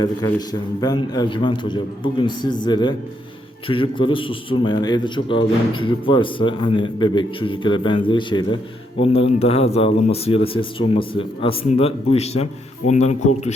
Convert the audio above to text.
Değerli kardeşlerim, ben Ercüment Hoca. Bugün sizlere çocukları susturma, yani evde çok ağlayan çocuk varsa, hani bebek, çocuk ya da benzeri şeyler, onların daha az ağlaması ya da sessiz olması, aslında bu işlem onların korktuğu